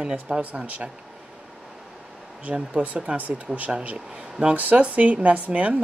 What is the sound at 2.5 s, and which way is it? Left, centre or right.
Speech, right.